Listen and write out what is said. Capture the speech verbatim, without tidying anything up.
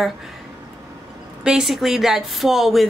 Basically that fall with.